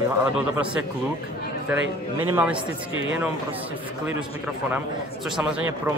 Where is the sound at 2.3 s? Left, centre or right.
Centre.